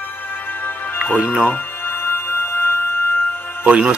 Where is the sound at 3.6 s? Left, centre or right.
Right.